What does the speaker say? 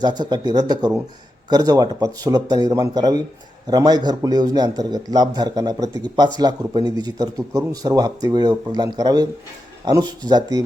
जाचक अटी रद्द करून कर्ज वाटपात सुलभता निर्माण करावी. रमाई घरकुल योजनेअंतर्गत लाभधारकांना प्रत्येकी 5 लाख रुपये निधीची तरतूद करून सर्व हप्ते वेळेवर प्रदान करावे. अनुसूचित जाती.